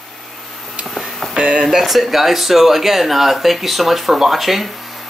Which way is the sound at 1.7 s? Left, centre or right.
Centre.